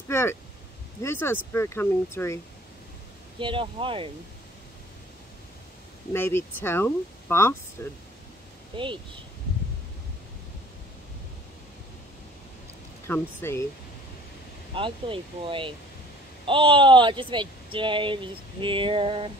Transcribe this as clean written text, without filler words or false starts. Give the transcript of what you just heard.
Spirit. Who's that spirit coming through? Get a home. Maybe tell? Bastard. Beach. Come see. Ugly boy. Oh, I just went Dave's here.